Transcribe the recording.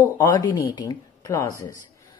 Coordinating clauses.